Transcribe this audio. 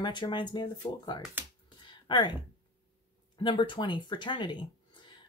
Much reminds me of the Fool card. All right. Number 20, fraternity.